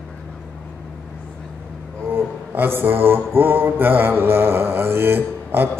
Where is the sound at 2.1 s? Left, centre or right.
Right.